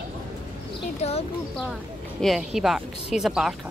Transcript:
The dog will bark. Yeah, he barks. He's a barker.